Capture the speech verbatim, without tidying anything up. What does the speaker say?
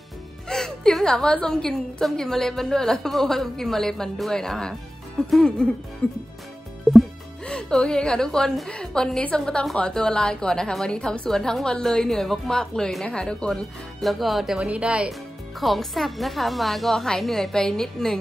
ทีมถามว่าส้มกินส้มกินเมล็ดมันด้วยเหรอบอกว่าส้มกินเมล็ดมันด้วยนะคะ โอเคค่ะทุกคนวันนี้ส้มก็ต้องขอตัวลาก่อนนะคะวันนี้ทำสวนทั้งวันเลยเหนื่อยมากๆเลยนะคะทุกคนแล้วก็แต่วันนี้ได้ของแซ่บนะคะมาก็หายเหนื่อยไปนิดหนึ่ง